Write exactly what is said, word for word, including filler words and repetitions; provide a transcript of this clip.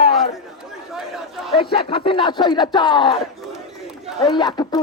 এই শেখ হাসিনা স্বৈরাচার, এই এক দুই।